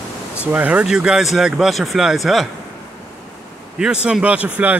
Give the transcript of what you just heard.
So I heard you guys like butterflies, huh? Here's some butterflies.